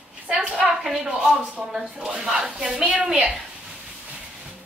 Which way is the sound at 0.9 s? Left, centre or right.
Centre.